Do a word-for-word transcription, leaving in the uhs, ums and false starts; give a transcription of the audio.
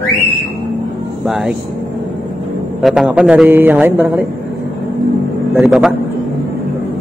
Baik. Ada tanggapan dari yang lain barangkali? Dari Bapak?